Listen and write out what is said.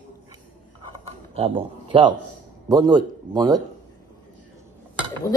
Tá bom. Tchau. Boa noite. Boa noite.